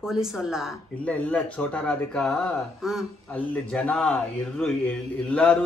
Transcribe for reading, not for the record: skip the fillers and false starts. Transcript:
ಪೊಲೀಸಲ್ಲ? ಇಲ್ಲ ಇಲ್ಲ ಛೋಟಾ ರಾಧಿಕಾ, ಅಲ್ಲಿ ಜನ ಎಲ್ಲರೂ.